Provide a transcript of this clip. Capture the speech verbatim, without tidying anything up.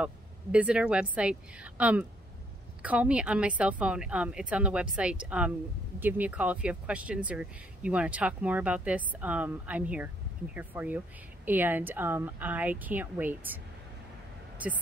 Visit our website. Um, call me on my cell phone. Um, it's on the website. Um, give me a call if you have questions or you wanna talk more about this. Um, I'm here. I'm here for you. And, um, I can't wait to